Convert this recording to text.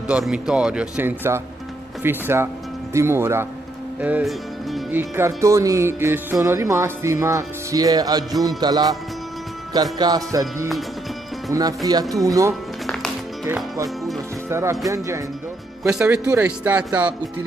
Dormitorio senza fissa dimora. I cartoni sono rimasti, ma si è aggiunta la carcassa di una Fiat Uno che qualcuno si starà piangendo. Questa vettura è stata utilizzata.